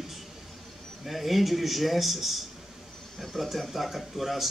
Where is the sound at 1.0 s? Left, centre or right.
Centre.